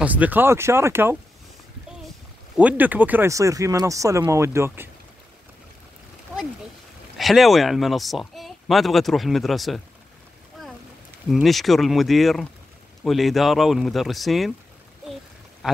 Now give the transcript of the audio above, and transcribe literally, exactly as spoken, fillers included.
أصدقائك شاركوا؟ إيه. ودك بكرة يصير في منصة لما ودوك؟ ودي. حليوة يعني المنصة. إيه. ما تبغى تروح المدرسة؟ نشكر المدير والإدارة والمدرسين. إيه.